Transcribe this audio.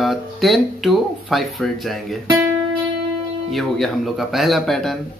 10 to 5 freight जाएंगे। ये हो गया हम लोग का पहला पैटर्न।